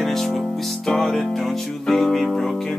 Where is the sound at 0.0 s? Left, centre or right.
Centre.